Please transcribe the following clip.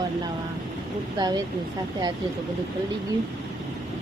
નવા ઉઠતા વેતની સાથે આજે તો બધું પલળી ગયું.